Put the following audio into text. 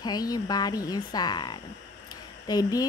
Decaying body inside. They then